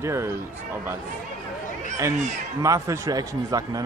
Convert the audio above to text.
Videos of us. And my first reaction is like, no.